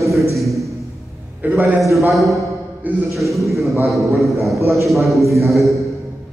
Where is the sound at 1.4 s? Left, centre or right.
Right.